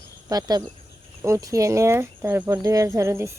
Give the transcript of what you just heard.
পাতা উঠিয়ে নেওয়া, তারপর দুয়ার ঝাড়ু দিছি।